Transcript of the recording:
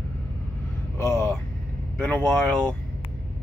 Been a while.